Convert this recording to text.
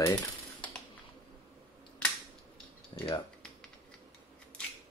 Right? Yeah.